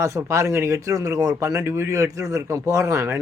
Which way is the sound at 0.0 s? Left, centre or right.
Right.